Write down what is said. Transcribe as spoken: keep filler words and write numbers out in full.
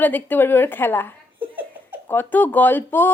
দেখতে পারবি ওর খেলা, কত গল্প।